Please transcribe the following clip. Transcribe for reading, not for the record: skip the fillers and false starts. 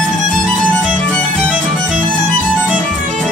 (no speech)